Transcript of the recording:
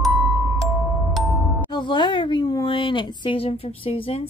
Hello everyone, it's Susan from Susan.